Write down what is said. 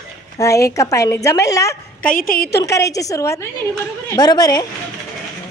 हा, एका पायाने जमेल ना? का इथे इथून करायची सुरुवात? बरोबर आहे.